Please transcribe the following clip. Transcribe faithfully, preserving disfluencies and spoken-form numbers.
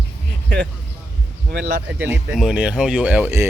บ่แม่นลอสแอนเจลิสเด้ มื้อนี้เฮาอยู่ L A.